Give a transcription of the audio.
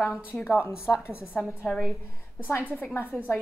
Around Tugatn Slakthusö cemetery. The scientific methods I